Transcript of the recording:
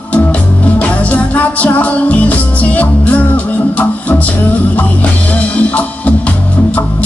As a natural mystic blowing through the air.